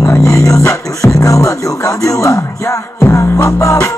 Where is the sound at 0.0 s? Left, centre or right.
Left.